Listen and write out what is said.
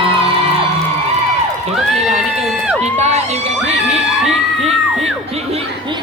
เดี๋ยวต้องมีลายนิดนึงกีตาร์นิวกันฮิฮิฮิฮิฮิฮิฮิฮิ.